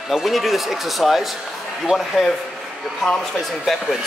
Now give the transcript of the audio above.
Now when you do this exercise, you want to have your palms facing backwards.